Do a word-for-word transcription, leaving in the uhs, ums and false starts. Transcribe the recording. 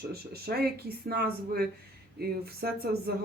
Ще якісь назви. І все це.